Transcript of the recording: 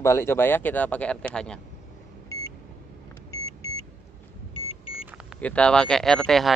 Balik coba ya, kita pakai RTH-nya. Kita pakai RTH.